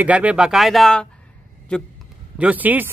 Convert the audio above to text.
घर पे बाकायदा जो सीड्स।